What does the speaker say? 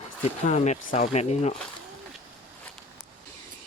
15 ແມັດ 20 ແມັດນີ້ເນາະ.